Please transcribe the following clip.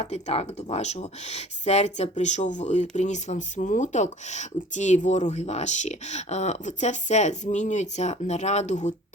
Так, до вашого серця прийшов, приніс вам смуток, ті вороги ваші. Це все змінюється на радугу.